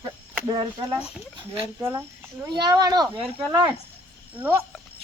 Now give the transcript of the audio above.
2 રૂપિયા લાય, 2 રૂપિયા લાય. નહીં આવવાનો. 2 રૂપિયા લાય. લો.